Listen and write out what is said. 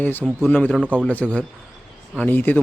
संपूर्ण मित्रांनो कौलाचं घर. आणि इथे.